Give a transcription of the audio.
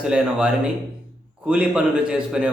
వారిని కూలీ పనులు చేసుకునే.